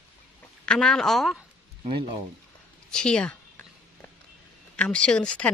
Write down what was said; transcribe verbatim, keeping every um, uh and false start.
អាណាល្អ នេះល្អ Chia. Am schönsten.